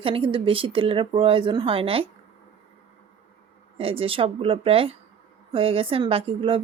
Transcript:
এখানে কিন্তু বেশি তেলের প্রয়োজন হয় নাই। এই যে সবগুলো প্রায় হয়ে গেছে, আমি বাকিগুলো।